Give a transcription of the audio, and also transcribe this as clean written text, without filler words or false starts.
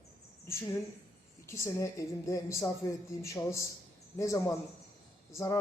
Düşünün, 2 sene evimde misafir ettiğim şahıs ne zaman zarar